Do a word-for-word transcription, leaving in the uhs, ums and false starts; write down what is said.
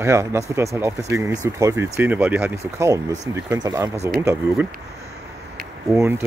Ach ja, Nassfutter ist halt auch deswegen nicht so toll für die Zähne, weil die halt nicht so kauen müssen. Die können es halt einfach so runterwürgen. Und